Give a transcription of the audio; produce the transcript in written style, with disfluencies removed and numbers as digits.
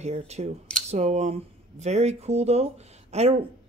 Here too. So very cool though. I don't.